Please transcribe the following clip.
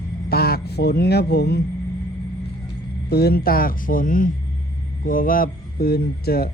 ตากฝนครับผม ปืนตากฝน กลัวว่าปืนจะ